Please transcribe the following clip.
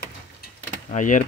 Ayer.